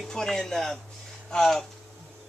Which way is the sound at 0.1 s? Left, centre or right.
Centre.